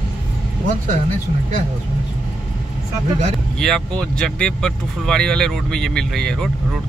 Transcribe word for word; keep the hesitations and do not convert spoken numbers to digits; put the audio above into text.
कौन सा है? नहीं सुना, क्या है उसमें? नहीं सुना। ये आपको जगदेव पर टू फुलवारी वाले रोड में ये मिल रही है रोड। रोड।